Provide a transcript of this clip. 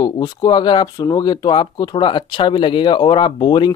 उसको अगर आप सुनोगे तो आपको थोड़ा अच्छा भी लगेगा और आप बोरिंग।